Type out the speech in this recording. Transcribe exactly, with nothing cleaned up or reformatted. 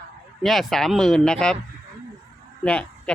เนี่ยสามหมื่นนะครับ เนี่ย